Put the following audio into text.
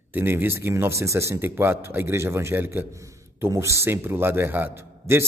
Tendo em vista que em 1964 a Igreja Evangélica tomou sempre o lado errado. Desde